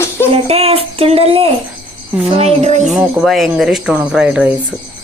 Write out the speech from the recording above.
Taste ഉണ്ടല്ലേ fried rice? Mock ഭയങ്കര ഇഷ്ടമാണ് ഫ്രൈഡ് റൈസ്.